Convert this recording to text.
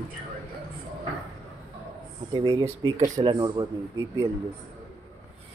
ಮತ್ತು various speakers ಎಲ್ಲ ನೋಡ್ಬೋದು ನೀವು BPL.